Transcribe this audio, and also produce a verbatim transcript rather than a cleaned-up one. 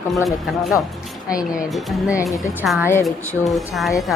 വെക്കണമല്ലോ, അതിന് വേണ്ടി. വന്നു കഴിഞ്ഞിട്ട് ചായ വെച്ചു. ചായ.